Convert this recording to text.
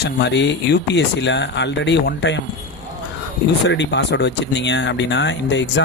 மாதிரி யூபிஎஸ்சியில் already one time user ID password வச்சுருந்தீங்க அப்படின்னா இந்த எக்ஸாம்.